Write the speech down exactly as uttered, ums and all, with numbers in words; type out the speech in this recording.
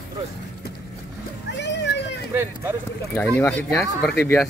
Terus. Sprint, baru sprint. Ya, ini wasitnya seperti biasa.